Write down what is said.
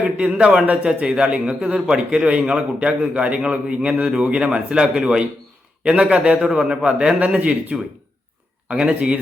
കിട്ടി എന്താ വേണ്ട വെച്ചാൽ ചെയ്താൽ നിങ്ങൾക്ക് ഇതൊരു പഠിക്കലുമായി, നിങ്ങളെ കുട്ടികൾക്ക് കാര്യങ്ങൾ ഇങ്ങനെ ഒരു രോഗിനെ മനസ്സിലാക്കലുമായി എന്നൊക്കെ അദ്ദേഹത്തോട് പറഞ്ഞപ്പോൾ അദ്ദേഹം തന്നെ ചിരിച്ചുപോയി. അങ്ങനെ ചികിത്സ.